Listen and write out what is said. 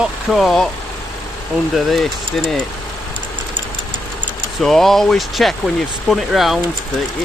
Got caught under this, didn't it? So always check when you've spun it round that